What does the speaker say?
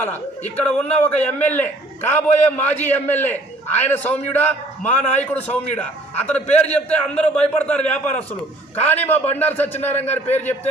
ఇక్కడ ఉన్న ఒక ఎమ్మెల్యే, కాబోయే మాజీ ఎమ్మెల్యే, ఆయన సౌమ్యుడా, మా నాయకుడు సౌమ్యుడా? అతని పేరు చెప్తే అందరూ భయపడతారు వ్యాపారస్తులు. కానీ మా బండారు సత్యనారాయణ గారి పేరు చెప్తే